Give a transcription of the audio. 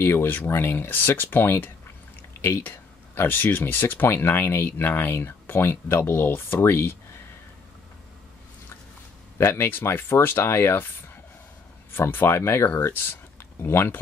Is running 6.8, or excuse me, 6.989.003. That makes my first IF from 5 megahertz 1.